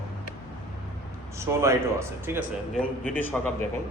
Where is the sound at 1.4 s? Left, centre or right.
Centre.